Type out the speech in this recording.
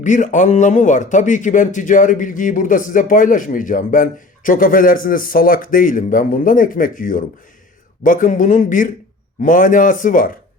Bir anlamı var. Tabii ki ben ticari bilgiyi burada size paylaşmayacağım. Ben çok affedersiniz salak değilim. Ben bundan ekmek yiyorum. Bakın bunun bir manası var.